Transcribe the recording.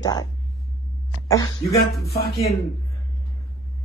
Die. You got the fucking.